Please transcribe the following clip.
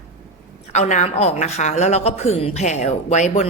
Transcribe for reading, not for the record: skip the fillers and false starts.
เอาน้ำออกนะคะ แล้วเราก็ผึ่งแผ่ไว้บน